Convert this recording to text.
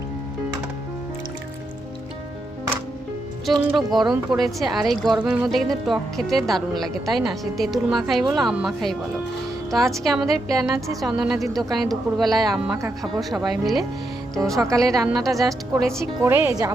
প্রচণ্ড গরম পড়েছে, আর এই গরমের মধ্যে কিন্তু টক খেতে দারুণ লাগে, তাই না? সে তেঁতুল মাখাই বলো, আম মাখাই বলো। তো আজকে আমাদের প্ল্যান আছে চন্দনাদির দোকানে দুপুরবেলায় আম মাখা খাবো সবাই মিলে। তো সকালে রান্নাটা জাস্ট করেছি, করে এই যে।